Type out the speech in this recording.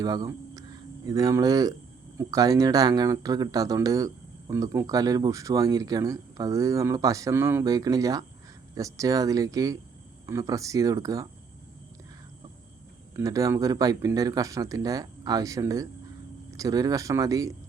ഭാഗം ഇത് നമ്മൾ മുക്കാലിഞ്ചിന്റെ ടാങ്ക് കണക്ടർ കിട്ടാത്തതുകൊണ്ട് ഒന്നുക്ക് മുക്കാലൊരു ബുഷ് വാങ്ങിയിരിക്കുകയാണ്. അപ്പോൾ അത് നമ്മൾ പശയൊന്നും ഉപയോഗിക്കണില്ല, ജസ്റ്റ് അതിലേക്ക് ഒന്ന് പ്രസ് ചെയ്ത് കൊടുക്കുക. എന്നിട്ട് നമുക്കൊരു പൈപ്പിന്റെ ഒരു കഷ്ണത്തിന്റെ ആവശ്യമുണ്ട്. ചെറിയൊരു കഷ്ണം മതി.